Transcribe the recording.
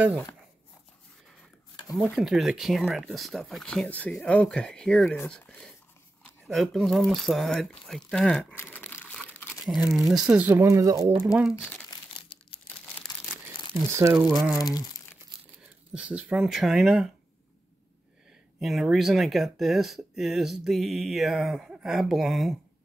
Doesn't. I'm looking through the camera at this stuff. I can't see. Okay, here it is. It opens on the side like that. And this is one of the old ones. And so this is from China. And the reason I got this is the Ableung.